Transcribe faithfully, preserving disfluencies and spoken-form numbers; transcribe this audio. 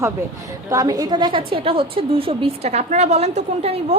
হবে। তো আমি এটা দেখাচ্ছি, এটা হচ্ছে দুইশো বিশ টাকা। আপনারা বলেন তো কোনটা নিব?